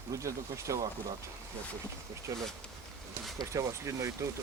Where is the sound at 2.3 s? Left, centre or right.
Right.